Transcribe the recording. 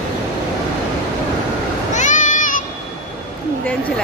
Diyan sila.